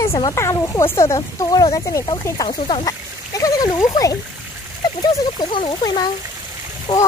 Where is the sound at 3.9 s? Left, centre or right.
Left.